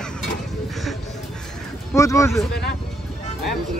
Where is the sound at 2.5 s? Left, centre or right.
Left.